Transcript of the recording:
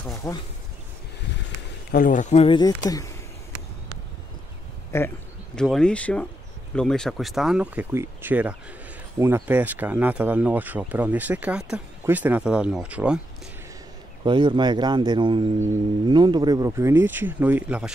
Eccola qua. Allora, come vedete è giovanissima, l'ho messa quest'anno, che qui c'era una pesca nata dal nocciolo, però mi è seccata. Questa è nata dal nocciolo, eh. Quella lì ormai è grande, non dovrebbero più venirci. Noi la facciamo.